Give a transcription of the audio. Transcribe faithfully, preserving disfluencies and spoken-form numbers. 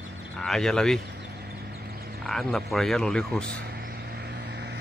Ah, ya la vi. Anda por allá a lo lejos.